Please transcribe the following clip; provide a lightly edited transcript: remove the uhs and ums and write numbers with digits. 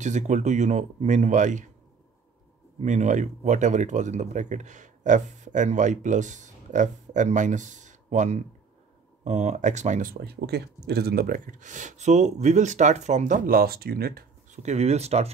Is equal to, you know, min y, whatever it was in the bracket, f n y plus f n minus 1 x minus y. Okay, it is in the bracket. So we will start from the last unit. Okay, we will start.